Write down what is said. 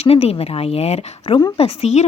கிருஷ்ணதேவராயர் ரொம்ப சீரும்.